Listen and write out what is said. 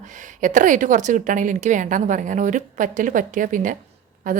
എത്ര റേറ്റ് കുറച്ച് കിട്ടുകയാണെങ്കിലും എനിക്ക് വേണ്ടാന്ന് പറയും. കാരണം ഒരു പറ്റൽ പറ്റിയാൽ പിന്നെ അത്.